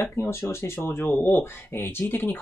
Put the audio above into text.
薬品を使用して症状を一時的に